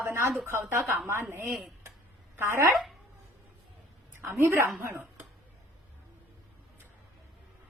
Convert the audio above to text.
भावना दुखावता कामा नयेत, कारण आम्ही ब्राह्मण आहोत.